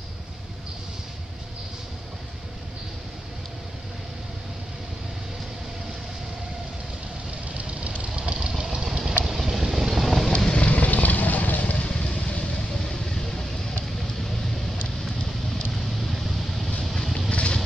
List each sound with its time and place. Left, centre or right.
7.5 s vehicle: right
8.4 s vehicle: centre
10.6 s vehicle: left
11.7 s vehicle: left
12.7 s vehicle: centre
15.8 s vehicle: centre
17.3 s vehicle: left